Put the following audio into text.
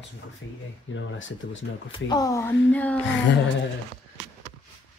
Some graffiti, you know, when I said there was no graffiti. Oh no.